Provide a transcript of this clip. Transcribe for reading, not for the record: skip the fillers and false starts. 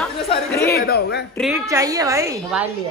सारे कैसे पैदा हो गए? ट्रीट चाहिए भाई। मोबाइल लिया।